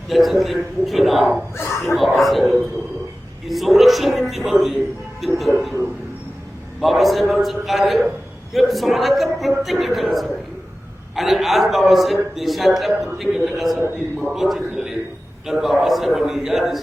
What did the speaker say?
त्याच्यातलं एक मुख्य नाव हे बाबासाहेबांचं होतं की संरक्षण नीतीमध्ये ते तज्ञ होते. बाबासाहेबांचं कार्य हे समाजातल्या प्रत्येक घटकासाठी आणि आज बाबासाहेब देशातल्या प्रत्येक घटकासाठी महत्वाचे ठरले, तर बाबासाहेबांनी या देशात.